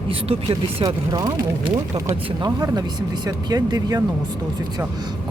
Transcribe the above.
І 150 грам, ого, така ціна гарна, 85,90. Ось оця.